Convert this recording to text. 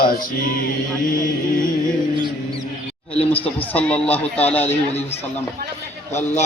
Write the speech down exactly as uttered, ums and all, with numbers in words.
মুস্তাফা সাল্লাল্লাহু তাআলা আলাইহি ওয়াসাল্লাম। আল্লাহ।